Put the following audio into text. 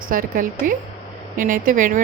ఒకసారి కలిపి నేనైతే వేడివేడి.